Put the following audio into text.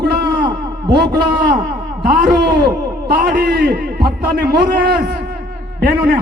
બોકડા, દારૂ, તાડી, ભક્તાને મોરેસ, બહેનોને.